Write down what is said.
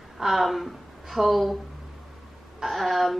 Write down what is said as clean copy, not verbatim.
Peau